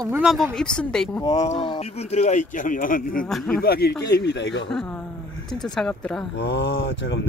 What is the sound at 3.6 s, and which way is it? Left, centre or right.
Speech, left.